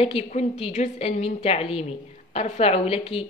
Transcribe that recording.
كنت جزءا من تعليمي، أرفع لك.